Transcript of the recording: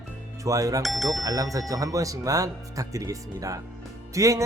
좋아요랑 구독, 알람 설정 한 번씩만 부탁드리겠습니다. 뒤에 있는